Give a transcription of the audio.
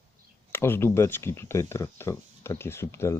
Ozdóbeczki tutaj takie subtelne.